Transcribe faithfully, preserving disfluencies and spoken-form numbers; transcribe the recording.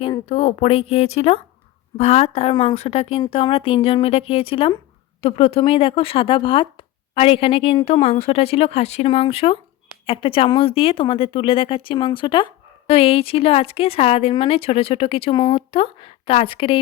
কিন্তু ওপরেই খেয়েছিল। ভাত আর মাংসটা কিন্তু আমরা তিনজন মিলে খেয়েছিলাম। তো প্রথমেই দেখো সাদা ভাত, আর এখানে কিন্তু মাংসটা ছিল খাসির মাংস। একটা চামচ দিয়ে তোমাদের তুলে দেখাচ্ছি মাংসটা। তো এই ছিল আজকে সারাদিন মানে ছোট ছোট কিছু মুহূর্ত। তো আজকের এই।